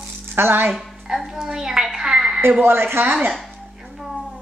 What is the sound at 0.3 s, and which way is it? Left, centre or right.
Speech, right.